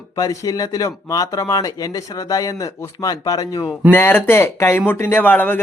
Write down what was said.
പരിശീലനത്തിലും മാത്രമാണ് എന്റെ ശ്രദ്ധ എന്ന് ഉസ്മാൻ പറഞ്ഞു. നേരത്തെ കൈമുട്ടിന്റെ വളവ്.